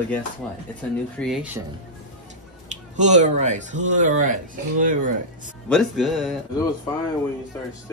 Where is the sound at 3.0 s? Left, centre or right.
Right.